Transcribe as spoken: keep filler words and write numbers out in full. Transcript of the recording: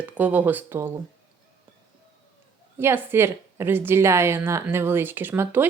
Святкового столу. Я сир розділяю на невеличкі шматочки.